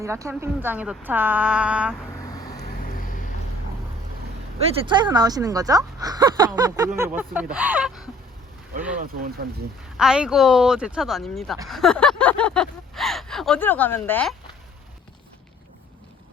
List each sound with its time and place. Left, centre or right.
0.0 s a woman's voice: centre
2.2 s vehicle: centre
2.8 s vehicle: left
4.9 s a woman's voice: centre
9.0 s speech: right
10.0 s a woman's voice: centre